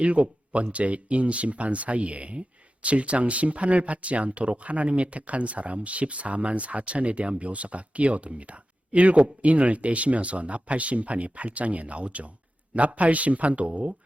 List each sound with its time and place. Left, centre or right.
0.0 s speech: right